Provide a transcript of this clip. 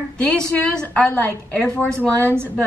These shoes are like Air Force Ones, but